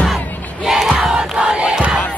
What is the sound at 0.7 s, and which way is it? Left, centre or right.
Battle cry, centre.